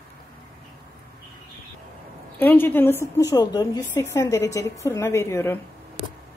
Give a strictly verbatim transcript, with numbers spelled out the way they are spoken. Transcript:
Önceden ısıtmış olduğum yüz seksen derecelik fırına veriyorum.